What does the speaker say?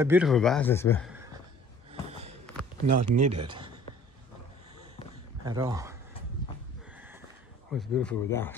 Beautiful vases, but not needed at all. It was beautiful without.